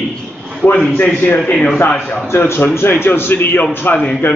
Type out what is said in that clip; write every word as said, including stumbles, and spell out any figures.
问你这些的电流大小，这个纯粹就是利用串联跟。